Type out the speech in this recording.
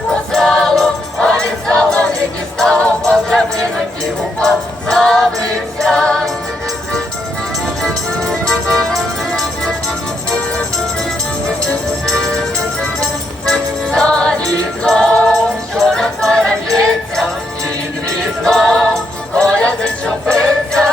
По сало, а він сало не дістав, по драбиноньки упав, забився. За вікном чорна хмара в'ється, під вікном колядить шопиться.